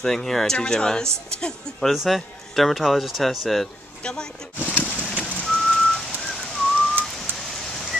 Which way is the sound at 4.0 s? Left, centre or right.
Centre.